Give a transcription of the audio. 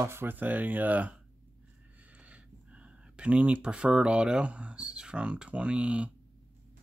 Off with a Panini Preferred Auto. This is from 20.